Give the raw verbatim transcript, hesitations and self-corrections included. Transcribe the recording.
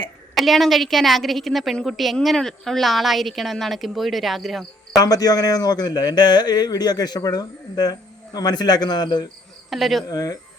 കല്യാണം കഴിക്കാൻ ആഗ്രഹിക്കുന്ന പെൺകുട്ടി എങ്ങനെ ഉള്ള ആളായിരിക്കണം എന്നാണ് കിംബോയുടെ ഒരു ആഗ്രഹം? സാമ്പത്തികം അങ്ങനെയൊന്നും നോക്കുന്നില്ല. എന്റെ ഈ വീഡിയോ ഒക്കെ ഇഷ്ടപ്പെടും, എന്റെ മനസ്സിലാക്കുന്ന നല്ല നല്ലൊരു. ഏഹ്,